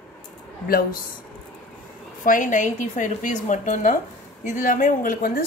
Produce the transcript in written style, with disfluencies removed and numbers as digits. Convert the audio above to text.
Blouse 595 rupees மட்டும்தான். இது எல்லாமே உங்களுக்கு வந்து.